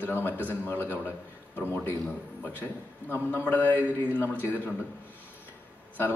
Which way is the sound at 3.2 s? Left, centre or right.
Left.